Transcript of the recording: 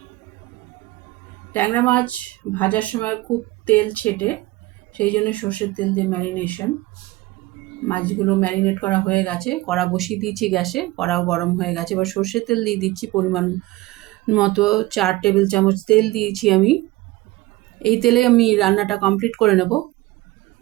ট্যাংরা মাছ ভাজার সময় খুব তেল ছেটে, সেই জন্য সর্ষের তেল দিয়ে ম্যারিনেশন। মাছগুলো ম্যারিনেট করা হয়ে গেছে। কড়া বসিয়ে দিয়েছি গ্যাসে, কড়াও গরম হয়ে গেছে। এবার সর্ষের তেল দিয়ে দিচ্ছি পরিমাণ মতো, 4 টেবিল চামচ তেল দিয়েছি আমি। এই তেলে আমি রান্নাটা কমপ্লিট করে নেব।